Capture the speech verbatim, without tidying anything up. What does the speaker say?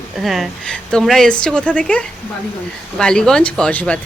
হ্যাঁ, তোমরা এসছো কোথা থেকে? বালিগঞ্জ কসবা।